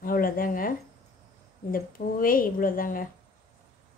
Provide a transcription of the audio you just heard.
அவ்வளோதாங்க, இந்த பூவே இவ்வளோதாங்க.